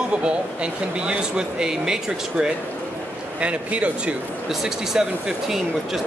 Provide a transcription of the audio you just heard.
Movable and can be used with a matrix grid and a pitot tube. The 6715 with just